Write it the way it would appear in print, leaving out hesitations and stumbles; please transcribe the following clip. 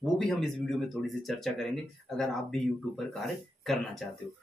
वो भी हम इस वीडियो में थोड़ी सी चर्चा करेंगे अगर आप भी यूट्यूब पर कार्य करना चाहते हो।